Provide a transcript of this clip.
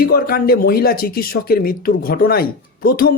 কাণ্ডে মহিলা চিকিৎসকের মৃত্যুর ঘটনায় প্রথম।